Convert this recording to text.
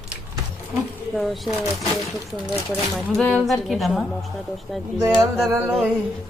তো সে হচ্ছে খুব সুন্দর করে মাখিয়ে দিয়েছিল সব মশলা টশলা দিয়ে। তারপরে।